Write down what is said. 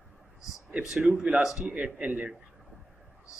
Absolute velocity at inlet.